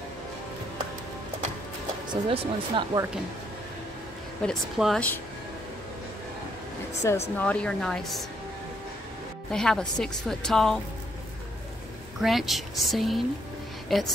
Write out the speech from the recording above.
So this one's not working, but it's plush. It says naughty or nice. They have a 6-foot tall Grinch scene. It's